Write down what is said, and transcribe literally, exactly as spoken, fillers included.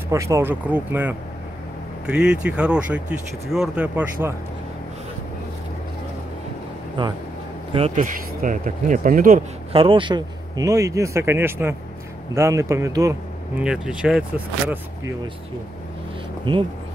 Пошла уже крупная. Третья хорошая кисть, четвертая пошла. Так, пятая, шестая. Так, не, помидор хороший, но единственное, конечно, данный помидор не отличается скороспелостью. Ну,